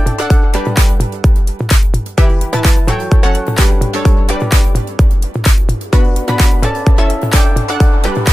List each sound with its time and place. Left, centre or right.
0.0 s music: centre